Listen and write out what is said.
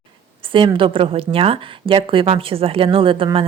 Всім доброго дня! Дякую вам, що заглянули до мене.